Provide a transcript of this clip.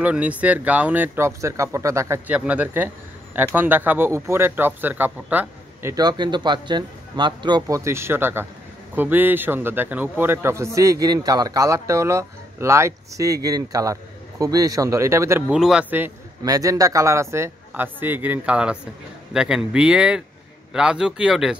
হলো নিচের গাউনের টপসের কাপড়টা দেখাচ্ছি আপনাদেরকে। এখন দেখাবো উপরের টপসের কাপড়টা। এটাও কিন্তু পাচ্ছেন মাত্র 2500 টাকা। খুবই সুন্দর। দেখেন উপরের tops sea green colour, কালারটা হলো light sea green colour, খুবই সুন্দর। এটার ভিতরে ব্লু আছে, ম্যাজেন্ডা কালার আছে আর sea green colour আছে। দেখেন বিয়ের রাজকীয় ড্রেস।